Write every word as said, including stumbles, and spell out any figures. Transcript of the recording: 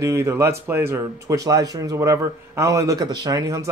Do either Let's Plays or Twitch live streams or whatever, I only look at the shiny hunts.